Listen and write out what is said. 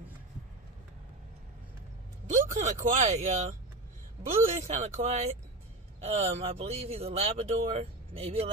Blue kind of quiet, y'all. Blue is kind of quiet. I believe he's a Labrador, maybe a